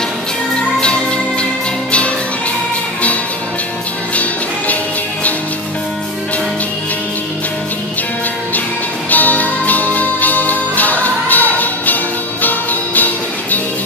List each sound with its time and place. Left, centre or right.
0.6 s music: centre
4.1 s music: left
9.1 s music: left